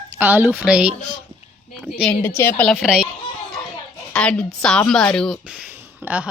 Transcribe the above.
ఆలు ఫ్రై, ఎండు చేపల ఫ్రై అండ్ సాంబారు. ఆహా.